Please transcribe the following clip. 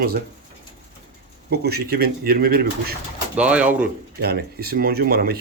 Bu kuş 2021 bir kuş. Daha yavru. Yani isim boncuğum var ama.